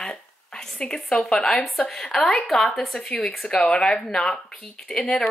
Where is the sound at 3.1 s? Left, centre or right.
Left.